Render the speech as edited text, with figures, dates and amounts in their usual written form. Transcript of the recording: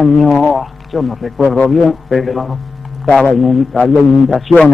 Año, yo no recuerdo bien, pero había inundaciones.